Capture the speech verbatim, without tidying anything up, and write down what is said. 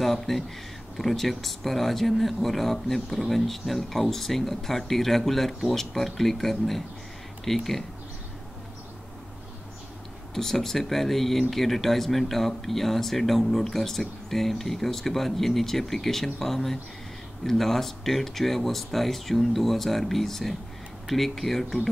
आपने प्रोजेक्ट्स पर आ जाना है और आपने Provincial Housing Authority regular post पर क्लिक करना है, ठीक है। तो सबसे पहले ये इनकी एडवर्टाइज़मेंट आप यहाँ से डाउनलोड कर सकते हैं, ठीक है। उसके बाद ये नीचे एप्लीकेशन फॉर्म है, लास्ट डेट जो है वो सताईस जून दो हज़ार बीस है। Click here to.